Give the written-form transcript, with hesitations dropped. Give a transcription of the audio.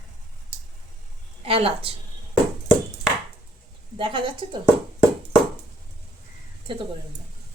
এলাচ। দেখা যাচ্ছে তো? থেতো করে নেব।